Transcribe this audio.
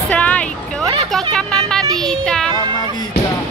Strike, ora tocca a Mamma Vita. Mamma Vita.